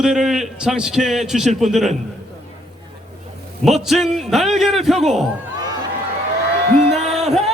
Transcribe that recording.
무대를 장식해 주실 분들은 멋진 날개를 펴고 날아.